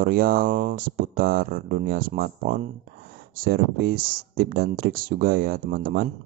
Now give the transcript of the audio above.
Tutorial seputar dunia smartphone, servis, tip dan triks juga ya teman-teman.